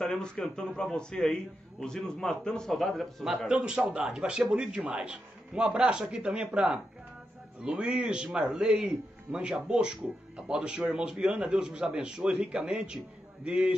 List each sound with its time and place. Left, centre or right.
0.0 s a man's voice: centre
3.4 s a man's voice: centre